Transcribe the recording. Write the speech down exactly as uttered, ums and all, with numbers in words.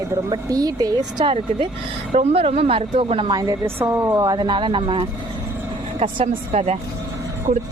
இது ரொம்ப டீ டேஸ்ட்டாக இருக்குது. ரொம்ப ரொம்ப மருத்துவ குணம் வாய்ந்தது. ஸோ அதனால் நம்ம கஸ்டமர்ஸ்க்கு அதை கொடுத்து.